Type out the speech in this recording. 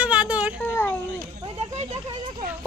বাদর।